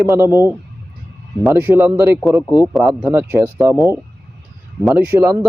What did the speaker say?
మనము మనుషులందరి కొరకు ప్రార్థన చేస్తామో, మనుషులందరూ.